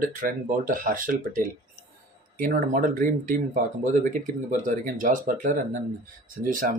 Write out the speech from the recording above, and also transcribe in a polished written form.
Trent Boult, Harshal Patel. என்னோட model dream team பார்க்கும்போது wicket keeping பொறுத்த வரைக்கும் Jos Buttler and then Sanju.